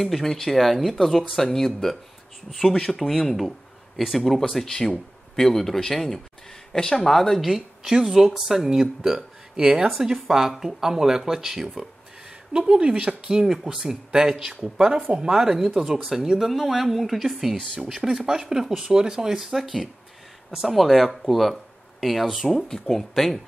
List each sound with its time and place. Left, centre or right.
0.0 s a woman's voice: centre
12.5 s a woman's voice: right
19.5 s a woman's voice: centre